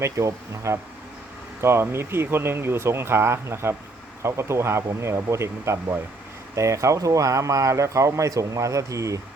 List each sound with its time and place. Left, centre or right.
0.0 s speech: right